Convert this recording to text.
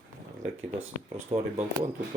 Великий досить просторий балкон. Тут.